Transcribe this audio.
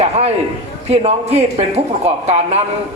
จะให้พี่น้องที่เป็นผู้ประกอบการนั้น